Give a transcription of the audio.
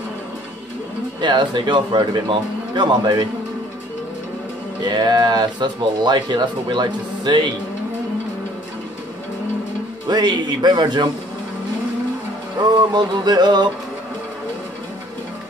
Yeah, that's it. Go off-road a bit more. Come on, baby. Yes, that's more like it. That's what we like to see. Wee, bit of a jump. Oh, muddled it up.